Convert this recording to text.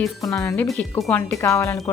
తీసుకున్నానండి. మీకు ఎక్కువ క్వాంటిటీ కావాలనుకుంటే.